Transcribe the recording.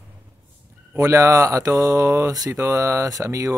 Hola a todos y todas, amigos.